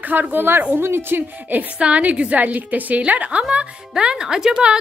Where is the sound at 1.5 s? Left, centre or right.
Right.